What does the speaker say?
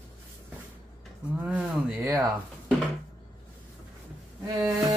Well, yeah.